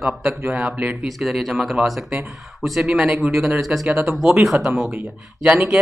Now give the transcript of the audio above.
कब तक जो है आप लेट फ़ीस के ज़रिए जमा करवा सकते हैं, उसे भी मैंने एक वीडियो के अंदर डिस्कस किया था, तो वो भी ख़त्म हो गई है। यानी कि।